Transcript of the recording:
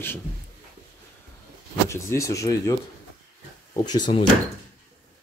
Значит, здесь уже идет общий санузел.